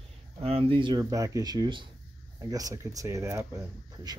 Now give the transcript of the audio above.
These are back issues. I guess I could say that, but I'm pretty sure.